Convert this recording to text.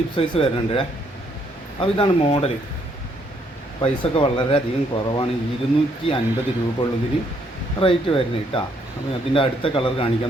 Size വരുന്നുണ്ട്. അപ്പോൾ ഇതാണ് മോഡൽ. പൈസ ഒക്കെ വളരെയധികം കുറവാണ്. 250 രൂപ ഉള്ളതിന് റേറ്റ് വരുന്നത് കേട്ടോ. അപ്പോൾ അതിന്റെ അടുത്ത കളർ കാണിക്കാം.